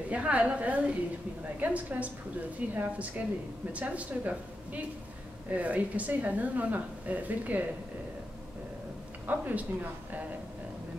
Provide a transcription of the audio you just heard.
Jeg har allerede i min reagensglas puttet de her forskellige metalstykker i, og I kan se her nedenunder, hvilke opløsninger med.